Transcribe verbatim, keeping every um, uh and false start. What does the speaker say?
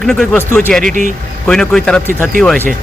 ને કોઈક વસ્તુઓ ચેરિટી કોઈને કોઈ તરફથી થતી હોય છે.